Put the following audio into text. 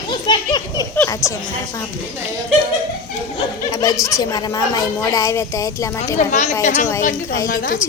આ છે મારા બાપુ. આ બાજુ છે મારા મામા, એ મોડા આવ્યા હતા એટલા માટે મારા પપ્પાએ જો આવીને ખાઈ લીધું છે.